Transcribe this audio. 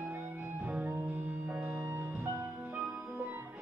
(no speech)